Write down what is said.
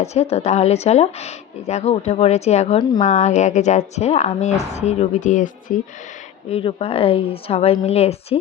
আছে। তো তাহলে চলো, এই দেখো উঠে পড়েছি এখন, মা আগে আগে যাচ্ছে, আমি এসছি, রুবিদি এসছি, এই রূপা, এই সবাই মিলে এসছি।